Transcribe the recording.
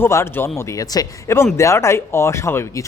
জন্ম দিয়েছে এবং দেওয়াটাই অস্বাভাবিক কিছু।